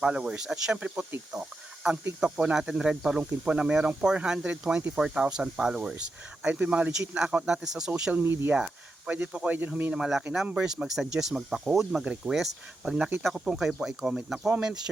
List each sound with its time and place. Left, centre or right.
0.0 s speech: centre
8.2 s speech: right
8.5 s a sound: centre
9.1 s speech: centre
9.9 s speech: centre
14.3 s speech: right
14.6 s speech: centre